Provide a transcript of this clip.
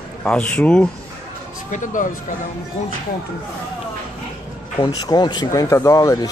Azul. 50 dólares cada um, com desconto. Com desconto, 50 dólares.